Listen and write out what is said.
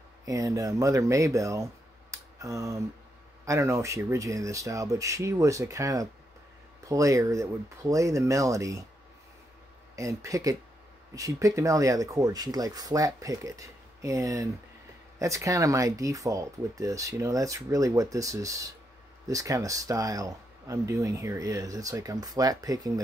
And Mother Maybelle, I don't know if she originated this style, but she was the kind of player that would play the melody and pick it. She'd pick the melody out of the chord. She'd like flat pick it. And that's kind of my default with this. You know, that's really what this is, this kind of style I'm doing here is. It's like I'm flat picking the